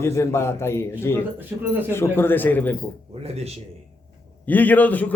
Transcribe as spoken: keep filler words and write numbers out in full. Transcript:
ಬಾ ತಾಯಿ ಅಜ್ಜಿ. ಶುಕ್ರದಶೆ. ಶುಕ್ರದಶೆ ಇರಬೇಕು. ಒಳ್ಳೆ ದೇಶ. ಈಗಿರೋದು ಶುಕ್ರ.